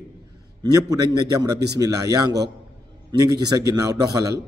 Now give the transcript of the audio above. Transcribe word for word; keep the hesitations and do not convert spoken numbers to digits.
Ñëpp dañ ne Jamra bismillah, yaa ngoog, ñu ngi ci sa ginnaaw, doxalal.